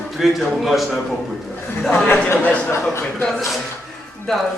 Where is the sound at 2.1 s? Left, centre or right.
Left.